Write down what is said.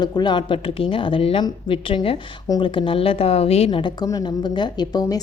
ஆட்பட்டிருக்கீங்க. அதெல்லாம் விட்டுருங்க. உங்களுக்கு நல்லதாகவே நடக்கும்னு நம்புங்க. எப்போவுமே.